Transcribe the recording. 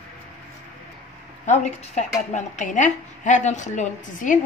هاوليك التفاح بعد ما نقيناه، هذا نخلوه للتزيين.